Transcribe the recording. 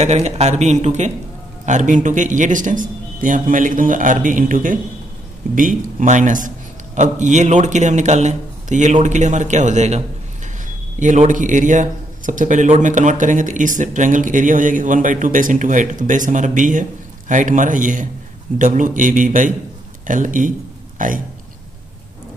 करेंगे RB into के, RB into के ये डिस्टेंस, तो यहाँ पे मैं लिख दूंगा RB into के B minus. अब ये लोड के लिए हम निकाल लें तो ये लोड के लिए हमारा क्या हो जाएगा, ये लोड की एरिया सबसे पहले लोड में कन्वर्ट करेंगे तो इस ट्रायंगल की एरिया हो जाएगी 1/2 base into height. तो बेस हमारा B है, हाइट हमारा ये है WAB by LEI।